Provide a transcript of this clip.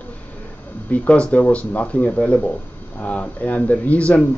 Because there was nothing available. And the reason